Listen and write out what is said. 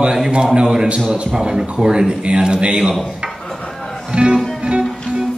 But you won't know it until it's probably recorded and available.